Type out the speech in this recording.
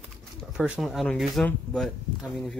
Personally, I don't use them, but I mean, if you